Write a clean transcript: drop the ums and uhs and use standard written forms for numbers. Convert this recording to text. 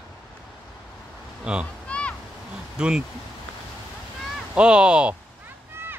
눈.